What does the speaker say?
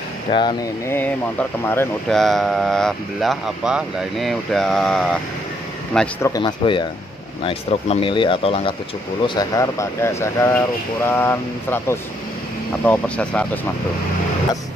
Dan ini motor kemarin udah belah apa, nah ini udah naik stroke ya Mas Bro ya. Naik stroke 6 mili atau langkah 70, seher pakai seher ukuran 100 atau oversize 100 Mas Bro.